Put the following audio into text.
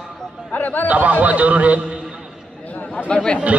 दबा हुआ जरूर है।